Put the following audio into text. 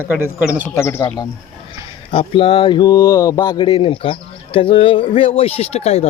कडेनं सुट्टा गट काढला आम्ही. आपला ह्यो बागडे नेमका त्याचं वैशिष्ट्य काय?